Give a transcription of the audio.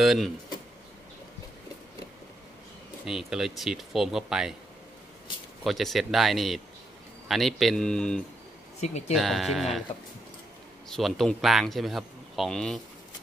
น นี่ก็เลยฉีดโฟมเข้าไป ก็จะเสร็จได้นี่ อันนี้เป็น signature ของชิ้นงานครับ ส่วนตรงกลางใช่ไหมครับ ของ